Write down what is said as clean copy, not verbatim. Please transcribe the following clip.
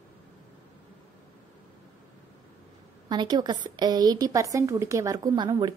మనకి ఒక 80% ఉడికే వరకు మనం